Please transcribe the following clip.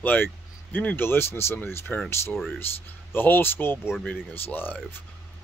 Like, you need to listen to some of these parent stories. The whole school board meeting is live.